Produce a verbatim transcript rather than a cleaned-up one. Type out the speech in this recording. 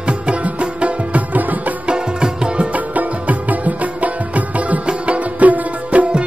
(no speech)